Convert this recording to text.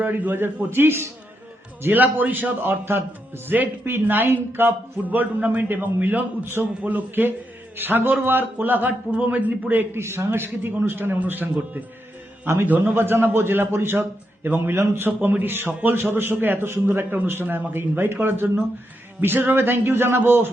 ফেব্রুয়ারি 2025 জেলা পরিষদ অর্থাৎ ZP9 cup football tournament এবং মিলন উৎসব উপলক্ষে সাগরবার কোলাঘাট পূর্ব মেদিনীপুরে একটি সাংস্কৃতিক অনুষ্ঠানে অনুষ্ঠান করতে। আমি ধন্যবাদ জানাবো জেলা পরিষদ এবং মিলন উৎসব কমিটির সকল সদস্যকে এত সুন্দর একটা অনুষ্ঠানে আমাকে ইনভাইট করার জন্য। বিশেষভাবে thank you জানাবো।